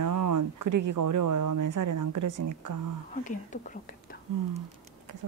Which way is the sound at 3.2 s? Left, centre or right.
Centre.